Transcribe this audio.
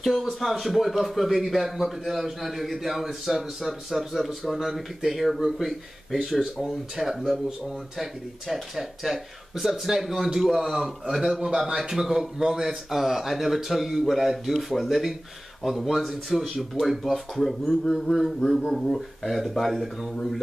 Yo, what's poppin'? It's your boy Buff Club Baby back up at the I was trying to get down. What's up, what's up, what's up, what's up, what's going on? Let me pick the hair real quick. Make sure it's on tap, levels on tackety tap, tap, tap. What's up? Tonight we're gonna do another one by My Chemical Romance. I Never Tell You What I Do for a Living. On the ones and twos, your boy Buff Krill. Roo, roo, roo, roo, roo, roo. I got the body looking on roulette.